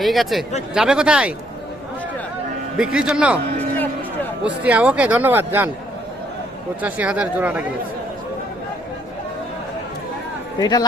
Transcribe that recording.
ঠিক আছে, যাবে কোথায় বিক্রির জন্য? কুষ্টিয়া। ওকে, ধন্যবাদ। যান। 85,000 জোড়াটা কিনেছে। তো এটা।